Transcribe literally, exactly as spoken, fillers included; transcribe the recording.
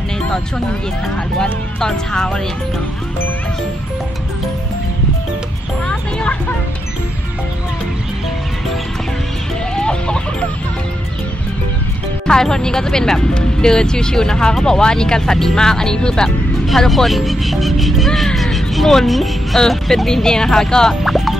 ในตอนช่วงเย็นๆนะคะ หรือว่าตอนเช้าอะไรอย่างนี้เนาะโอเค ท้ายคนนี้ก็จะเป็นแบบเดินชิวๆนะคะเขาบอกว่าอันนี้การสัตว์ดีมาก อันนี้คือแบบถ้าทุกคน หมุน เออ เป็นบินเองนะคะ ก็